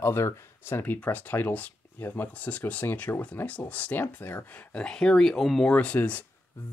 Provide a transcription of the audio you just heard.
Other Centipede Press titles. You have Michael Cisco's signature with a nice little stamp there. And Harry O. Morris's